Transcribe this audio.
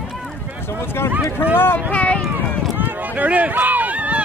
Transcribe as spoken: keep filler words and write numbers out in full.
Someone's got to pick her up. Carrie. There it is.